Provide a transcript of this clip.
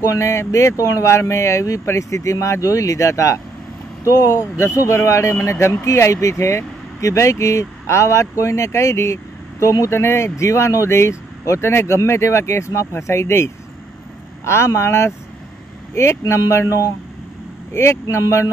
લોકોને 2-3 વાર મેં એવી પરિસ્થિતિમાં જોઈ લીધા હતા. તો જસુ ભરવાડે મને ધમકી આપી છે કે ભાઈ કે આ વાત કોઈને કહી દી તો હું તને જીવા ન દઈશ ઓર તને ગમે તેવા કેસમાં ફસાઈ દઈશ. આ માણસ એક નંબરનો.